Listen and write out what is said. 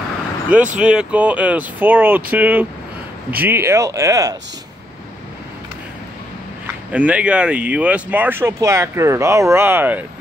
This vehicle is 402 GLS. And they got a U.S. Marshal placard. All right.